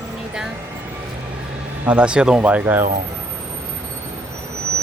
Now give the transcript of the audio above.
아, 날씨가 너무 맑아요.